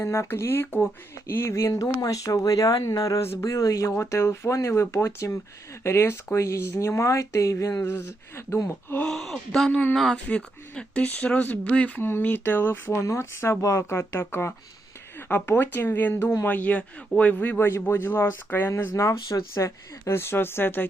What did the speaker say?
Наклейку, і він думає, що ви реально розбили його телефон, і ви потім різко її знімаєте, і він думає: "О, да ну нафіг, ти ж розбив мій телефон, от собака така". А потім він думає: "Ой, вибач, будь ласка, я не знав, що це таке".